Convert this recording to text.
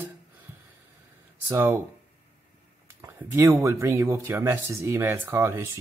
So view will bring you up to your messages, emails, call history,